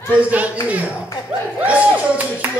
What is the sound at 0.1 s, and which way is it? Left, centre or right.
A child's voice, centre.